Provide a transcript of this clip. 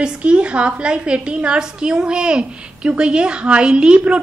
इसकी half life 18 hours क्यों है? क्योंकि ये हाईली।